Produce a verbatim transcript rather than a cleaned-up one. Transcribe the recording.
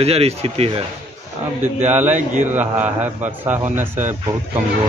जर्जर स्थिति है। अब विद्यालय गिर रहा है, वर्षा होने से बहुत कमज़ोर।